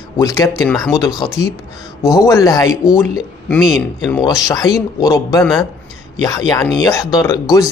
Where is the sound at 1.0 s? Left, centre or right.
Centre.